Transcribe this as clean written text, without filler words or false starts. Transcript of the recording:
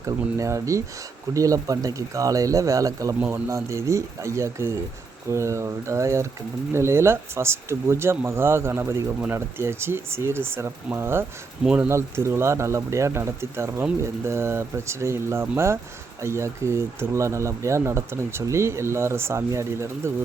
முன்னாடி குடியிழப்பு அன்னைக்கு காலையில் வியாழக்கிழமை 1ஆம் தேதி ஐயாவுக்கு விநாயகருக்கு முன்னிலையில் ஃபஸ்ட்டு பூஜை மகா கணபதி ஹோமம் நடத்தியாச்சு. சீர் சிறப்புமாக 3 நாள் திருவிழா நல்லபடியாக நடத்தி தர்றோம். எந்த பிரச்சனையும் இல்லாமல் ஐயாவுக்கு திருவிழா நல்லபடியாக நடத்தணும்னு சொல்லி எல்லோரும் சாமியாடியிலேருந்து.